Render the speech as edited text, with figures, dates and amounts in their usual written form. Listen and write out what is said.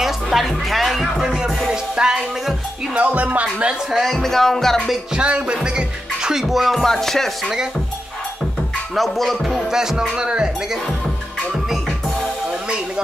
It's 30 gang, you feel me? Up in this thing, nigga. You know, let my nuts hang, nigga. I don't got a big chain, but nigga, tree boy on my chest, nigga. No bulletproof vest, no none of that, nigga. On me, nigga.